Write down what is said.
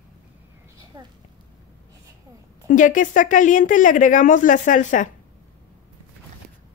Ya que está caliente, le agregamos la salsa.